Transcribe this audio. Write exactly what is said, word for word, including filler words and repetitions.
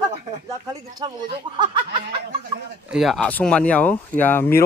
Ia a·song maniao ia miro.